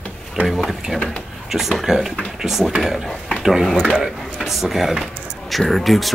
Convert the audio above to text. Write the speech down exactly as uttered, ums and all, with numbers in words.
Don't even look at the camera. Just look ahead. Just look ahead. Don't even look at it. Just look ahead. Trader Duke's.